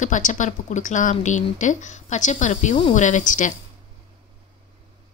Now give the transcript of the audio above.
பச்சை பருப்பு கொடுக்கலாம் அப்படின்ட்டு பச்சை பருப்பையும் ஊற வச்சிட்டேன்.